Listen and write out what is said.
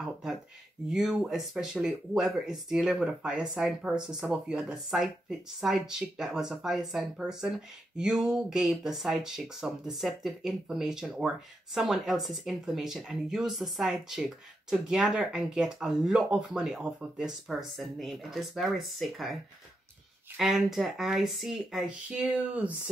out that you, especially whoever is dealing with a fire sign person, some of you are the side chick that was a fire sign person, you gave the side chick some deceptive information or someone else's information and used the side chick to gather and get a lot of money off of this person's name. It is very sick. And I see a huge